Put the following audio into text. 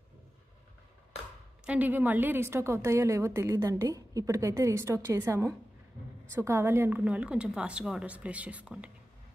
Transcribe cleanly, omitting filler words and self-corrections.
And ఇవి మళ్ళీ restock అవుతాయో లేవో తెలియదండి, ఇప్పటికైతే రీస్టాక్ చేశాము. సో కావాలి అనుకున్న వాళ్ళు కొంచెం ఫాస్ట్గా ఆర్డర్స్ ప్లేస్ చేసుకోండి.